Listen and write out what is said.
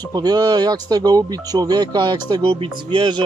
Powie, jak z tego ubić człowieka, jak z tego ubić zwierzę.